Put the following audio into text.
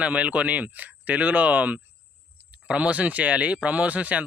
మేల్కొని తెలుగులో ప్రమోషన్ చేయాలి. ప్రమోషన్స్ ఎంత.